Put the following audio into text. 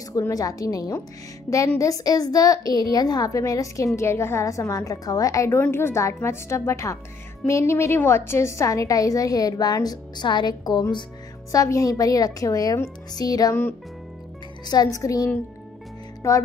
School में जाती नहीं हूँ। Then this is the area जहाँ पे मेरा स्किन केयर का सारा सामान रखा हुआ है। I don't use that much stuff, but हाँ, मेनली मेरी watches, sanitiser, hair bands, सारे कोम्स सब यहीं पर ही रखे हुए हैं। Serum, sunscreen.